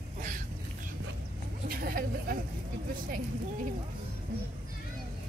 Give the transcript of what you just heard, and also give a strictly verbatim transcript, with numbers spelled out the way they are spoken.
Du bist am Gebüsch hängen geblieben.